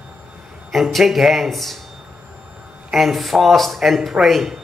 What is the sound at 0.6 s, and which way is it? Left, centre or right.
A man's voice, centre.